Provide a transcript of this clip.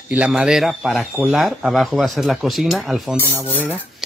Y la madera para colar. Abajo va a ser la cocina, al fondo una bodega.